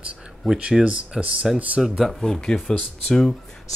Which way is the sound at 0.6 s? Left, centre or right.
Centre.